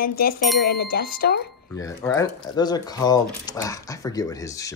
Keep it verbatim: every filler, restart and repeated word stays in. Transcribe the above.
And Darth Vader and a Death Star? Yeah, or I, those are called, ah, I forget what his ship.